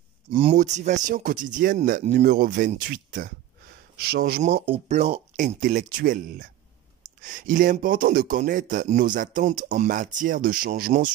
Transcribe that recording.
Motivation quotidienne numéro 28. Changement au plan intellectuel. Il est important de connaître nos attentes en matière de changement.